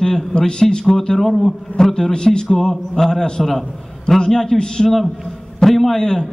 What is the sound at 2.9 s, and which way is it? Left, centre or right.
A man's voice, centre.